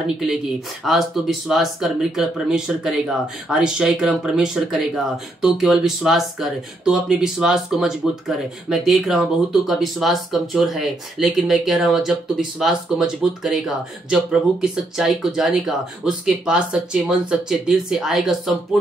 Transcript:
निकलेगी। आज तो विश्वास कर, मिरेकल परमेश्वर करेगा, आश्चर्य कर्म परमेश्वर करेगा। तो केवल विश्वास कर, तो अपने विश्वास को मजबूत कर। मैं देख रहा हूं बहुतों का विश्वास कमजोर है, लेकिन मैं कह रहा हूं जब तू विश्वास को मजबूत करेगा, जब प्रभु की सच्चाई को जानेगा, उसके पास सच्चे मन सच्चे दिल से आएगा, संपूर्ण।